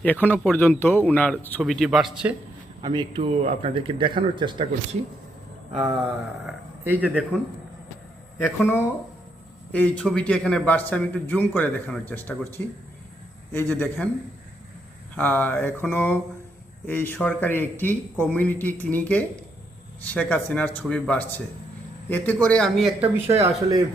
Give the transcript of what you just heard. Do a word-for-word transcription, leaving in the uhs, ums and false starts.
এখনও পর্যন্ত ওনার ছবিটি বাসছে। আমি একটু আপনাদেরকে দেখানোর চেষ্টা করছি। আহ, এই যে দেখুন, এখনও এই ছবিটি এখানে বাসছে। আমি একটু জুম করে দেখানোর চেষ্টা করছি। এই যে দেখেন, এখনও এই সরকারি একটি কমিউনিটি ক্লিনিকে শেখ হাসিনার ছবি বাসছে। এতে করে আমি একটা বিষয় আসলে।